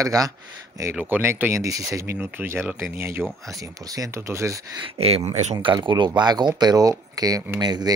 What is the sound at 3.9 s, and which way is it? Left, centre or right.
Speech, right.